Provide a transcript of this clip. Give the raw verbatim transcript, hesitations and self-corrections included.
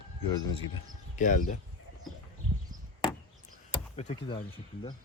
Gördüğünüz gibi geldi. Öteki de aynı şekilde.